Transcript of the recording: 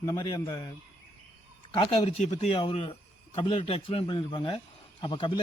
இந்த மாதிரி அந்த காக்கா விருட்சியை பற்றி அவர் கபிலர்கிட்ட எக்ஸ்பிளைன் பண்ணியிருப்பாங்க. அப்போ கபிலர்